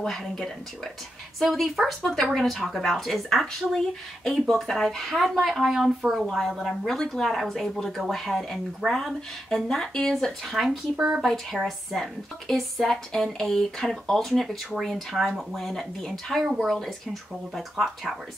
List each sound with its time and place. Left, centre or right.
0.0 s speech: centre
10.5 s speech: centre
11.0 s speech: centre
11.6 s speech: centre